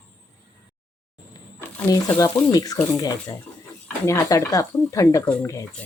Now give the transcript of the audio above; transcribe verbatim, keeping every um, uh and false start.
आणि हे सगळं आपण मिक्स करून घ्यायचं आहे आणि हा तडका आपण थंड करून घ्यायचा आहे.